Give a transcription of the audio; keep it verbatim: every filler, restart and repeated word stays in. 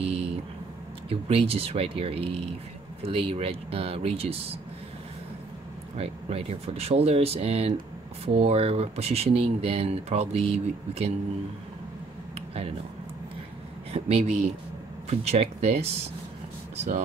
a radius right here, a fillet reg, uh, radius right, right here for the shoulders. And for positioning, then probably we, we can, I don't know, maybe project this. So.